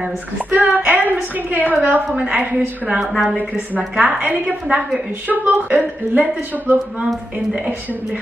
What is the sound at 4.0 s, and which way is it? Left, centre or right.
A woman's voice, right.